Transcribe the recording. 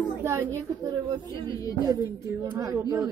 Да, некоторые вообще не едят. Беленький, он.